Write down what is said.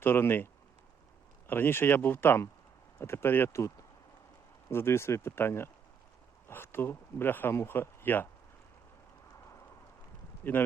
Сторони. Раніше я був там, а тепер я тут. Задаю собі питання, а хто, бляха-муха, я? І навіть